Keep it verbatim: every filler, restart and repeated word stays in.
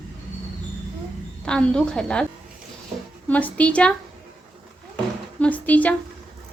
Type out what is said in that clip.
तांदूळ खायला. मस्तीच्या मस्तीच्या.